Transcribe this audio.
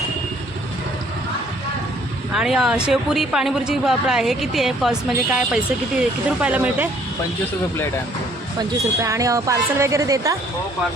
आणि शेवपुरी पाणीपुरीची हे किती आहे कॉस्ट, म्हणजे काय पैसे किती किती रुपयाला मिळते? 25 रुपये प्लेट आहे. 25 रुपये. आणि पार्सल वगैरे देता? हो.